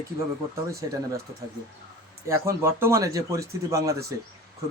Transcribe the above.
কীভাবে করতে হবে সেটা নিয়ে ব্যস্ত থাকবে। এখন বর্তমানে যে পরিস্থিতি বাংলাদেশে খুব।